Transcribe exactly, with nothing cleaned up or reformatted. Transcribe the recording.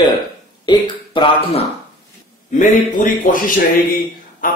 एक प्रार्थना। मेरी पूरी कोशिश रहेगी।